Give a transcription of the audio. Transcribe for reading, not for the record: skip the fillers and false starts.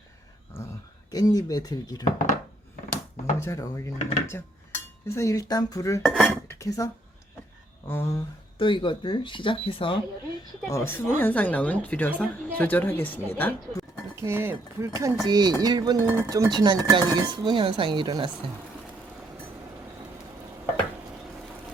깻잎에 들기름 너무 잘 어울리는 거 같죠? 그래서 일단 불을 이렇게 해서 또 이거를 시작해서 수분 현상 나면 줄여서 조절하겠습니다. 이렇게 불 켠 지 1분 좀 지나니까 이게 수분 현상이 일어났어요.